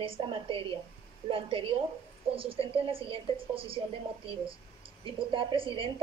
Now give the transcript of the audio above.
Esta materia. Lo anterior, con sustento en la siguiente exposición de motivos. Diputada presidenta.